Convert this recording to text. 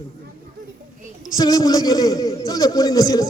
सगळे मुलं गेले, जाऊ द्या, कोणी नसेल.